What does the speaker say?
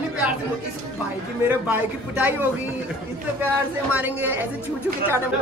प्यार से इस भाई की, मेरे भाई की पिटाई होगी, इतने प्यार से मारेंगे, ऐसे छू छू के चाटे।